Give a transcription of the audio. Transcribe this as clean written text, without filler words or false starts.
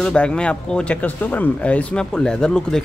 तो बैक में आपको चेक कर सकते हो, पर इसमें आपको लेदर लुक।